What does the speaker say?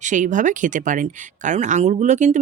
সেইভাবে খেতে পারেন, কারণ আঙুরগুলো কিন্তু।